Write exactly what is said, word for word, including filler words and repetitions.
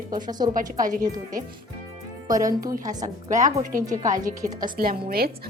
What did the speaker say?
कशा स्वरूपाची काळजी घेत होते. परंतु ह्या सगळ्या गोष्टींची काळजी घेत असल्यामुळेच.